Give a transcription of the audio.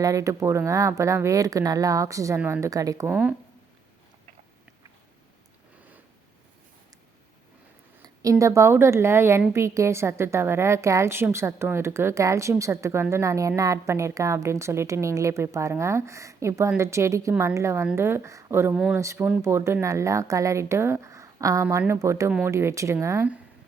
கிளறிட்டு போடுங்க. அப்போ தான் வேருக்கு நல்லா ஆக்சிஜன் வந்து கிடைக்கும். இந்த பவுடரில் என்பிகே சத்து தவிர கால்சியம் சத்தும் இருக்குது. கால்சியம் சத்துக்கு வந்து நான் என்ன ஆட் பண்ணியிருக்கேன் அப்படின்னு சொல்லிட்டு நீங்களே போய் பாருங்கள். இப்போ அந்த செடிக்கு மண்ணில் வந்து ஒரு 3 ஸ்பூன் போட்டு நல்லா கிளறிட்டு மண் போட்டு மூடி வச்சிடுங்க.